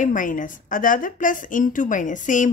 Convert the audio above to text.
Minus, அதாவது plus into minus same.